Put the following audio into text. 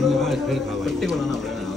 फिर खा भाई।